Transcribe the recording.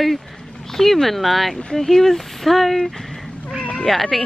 Human-like. He was so, yeah, I think